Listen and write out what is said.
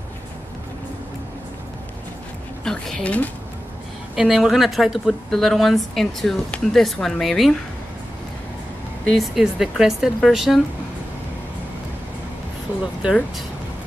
Okay. And then we're gonna try to put the little ones into this one maybe. This is the crested version, full of dirt.